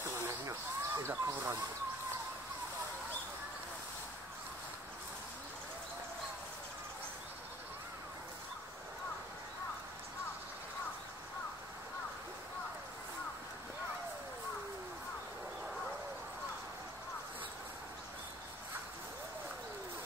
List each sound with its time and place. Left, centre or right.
0.0 s snake: right